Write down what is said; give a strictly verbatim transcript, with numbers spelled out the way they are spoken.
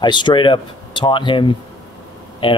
I straight up taunt him, and